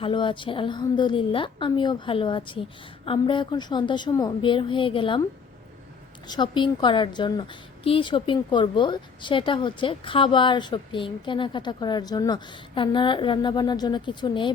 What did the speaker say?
ভালো আছেন। আলহামদুলিল্লাহ, আমিও ভালো আছি। আমরা এখন সন্ধ্যার সময় বের হয়ে গেলাম শপিং করার জন্য। কি শপিং করব সেটা হচ্ছে খাবার শপিং, কেনাকাটা করার জন্য। রান্না বান্নার জন্য কিছু নেই।